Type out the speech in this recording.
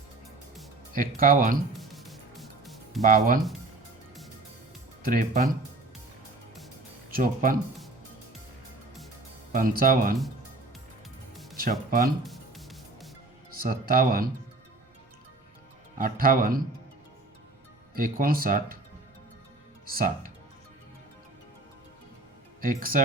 51, 52, 53, 54, 55, 56, 57, 58, 59, 60, 61.